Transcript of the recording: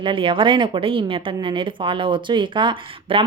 పిల్లలు ఎవరైనా కూడా ఈ మెథడ్ అనేది ఫాలో అవ్వచ్చు. ఇక.